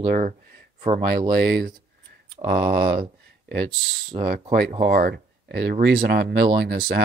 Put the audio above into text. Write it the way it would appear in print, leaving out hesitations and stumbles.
For my lathe. It's quite hard. The reason I'm milling this out